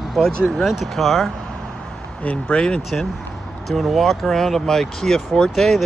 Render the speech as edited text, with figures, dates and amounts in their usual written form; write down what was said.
Budget Rent-A-Car in Bradenton, doing a walk around of my Kia Forte.